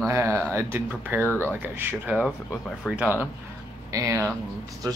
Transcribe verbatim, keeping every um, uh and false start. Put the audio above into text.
I, had, I didn't prepare like I should have with my free time, and there's